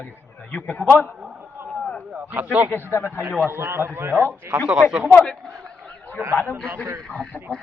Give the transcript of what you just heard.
하겠습니다. 609번. 뒤쪽에 계시다면 달려와서 와주세요. 갔어, 갔어. 609번. 지금 많은 분들이 커트.